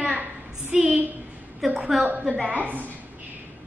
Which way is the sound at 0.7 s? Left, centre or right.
Centre.